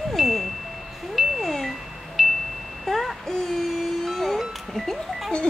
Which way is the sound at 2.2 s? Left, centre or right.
Centre.